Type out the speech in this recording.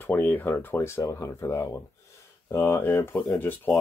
2,800, 2,700 for that one. And just plot.